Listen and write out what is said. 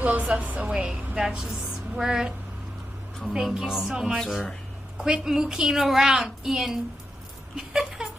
Blows us away. That's just where. Thank Come on, Mom, you so much. Sir. Quit mooking around, Ian.